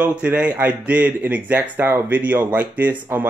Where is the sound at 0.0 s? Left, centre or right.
Right.